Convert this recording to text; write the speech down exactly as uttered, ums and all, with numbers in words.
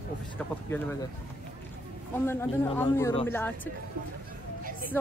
Ofisi kapatıp gelmedi. Onların adını anmıyorum Mimarlar burada. Bile artık. Size.